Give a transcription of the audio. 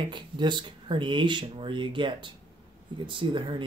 Disc herniation, where you can see the herniation.